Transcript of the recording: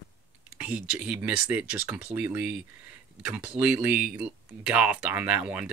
He missed it, just completely golfed on that one.